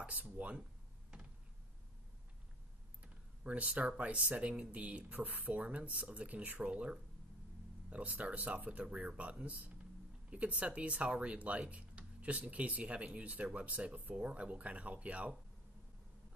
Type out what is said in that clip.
One. We're going to start by setting the performance of the controller. That'll start us off with the rear buttons. You can set these however you'd like. Just in case you haven't used their website before, I will kind of help you out.